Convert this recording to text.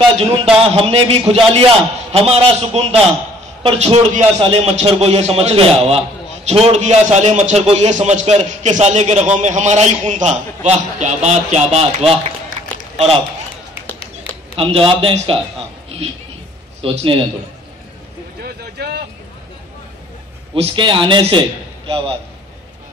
का जुनून था, हमने भी खुजा लिया, हमारा सुकून था, पर छोड़ दिया साले मच्छर को ये समझ कर। वाह। छोड़ दिया साले मच्छर को ये समझकर कि साले के रगों में हमारा ही खून था। वाह क्या बात, क्या बात, वाह। और आप? हम जवाब दें इसका? हाँ। सोचने दें थोड़ा। उसके आने से, क्या बात।